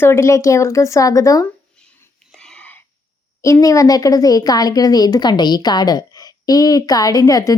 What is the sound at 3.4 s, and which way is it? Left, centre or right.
A woman's voice, left.